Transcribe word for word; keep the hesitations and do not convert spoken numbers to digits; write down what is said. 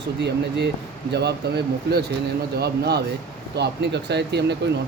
સુધી એમને જે જવાબ તમે મોકલ્યો છે ને એનો જવાબ ન આવે તો આપની કક્ષાએથી એમને કોઈ નોટિસ.